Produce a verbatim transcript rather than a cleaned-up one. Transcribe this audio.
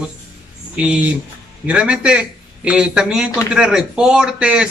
Y, y realmente eh, también encontré reportes.